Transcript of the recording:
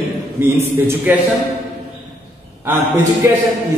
Means education, and education.